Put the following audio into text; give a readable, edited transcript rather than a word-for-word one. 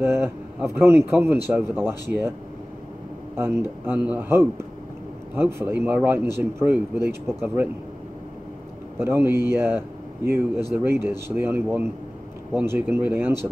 I've grown in confidence over the last year, and I hopefully, my writing's improved with each book I've written. But only you as the readers are the only ones who can really answer.